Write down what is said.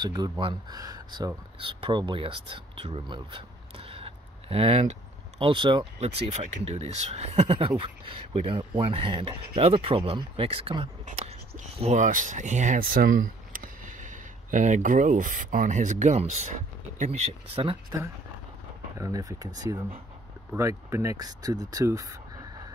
A good one, so it's probably just to remove. And also, let's see if I can do this with one hand. The other problem, Rex, come on, was he had some growth on his gums. Let me check. Stanna, stanna. I don't know if you can see them right next to the tooth.